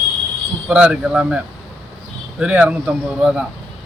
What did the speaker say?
சூப்பராக இருக்குது எல்லாமே. வெறும் 250 ரூபா தான்.